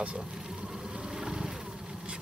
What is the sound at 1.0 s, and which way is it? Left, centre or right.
Vehicle, centre.